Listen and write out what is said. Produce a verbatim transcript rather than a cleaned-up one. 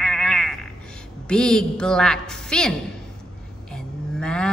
Big black fin and